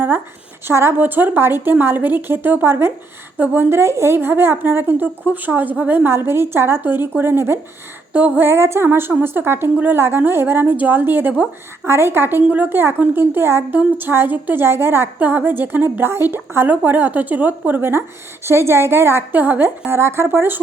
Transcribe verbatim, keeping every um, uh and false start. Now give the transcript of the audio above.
আপনারা সারা বছর বাড়িতে মালবেরি খেতেও পারবেন। তো বন্ধুরা, এইভাবে আপনারা কিন্তু খুব সহজভাবে মালবেরির চারা তৈরি করে নেবেন। তো হয়ে গেছে আমার সমস্ত কাটিংগুলো লাগানো। এবার আমি জল দিয়ে দেবো। আর এই কাটিংগুলোকে এখন কিন্তু একদম ছায়াযুক্ত জায়গায় রাখতে হবে, যেখানে ব্রাইট আলো পড়ে অথচ রোদ পড়বে না, সেই জায়গায় রাখতে হবে। রাখার পরে।